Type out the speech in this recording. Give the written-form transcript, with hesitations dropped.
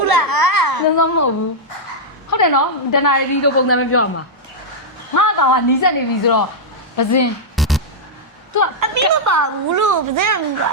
လား လုံးလုံးမဟုတ်ဘူးဟုတ်တယ်နော်တနာရီဒီလိုပုံစံပဲပြောရမှာငါအကောင်ကနီးစက်နေပြီဆိုတော့ပဇင် သူက အပြီးမပါဘူးလို့ဗဇင်းက။